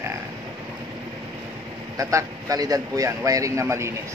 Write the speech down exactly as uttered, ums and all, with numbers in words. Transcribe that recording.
Yan. Tatak kalidad po yan, wiring na malinis.